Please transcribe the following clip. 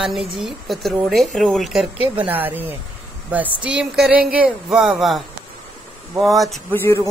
नानी जी पतरोड़े रोल करके बना रही हैं, बस स्टीम करेंगे। वाह वाह, बहुत बुजुर्गों।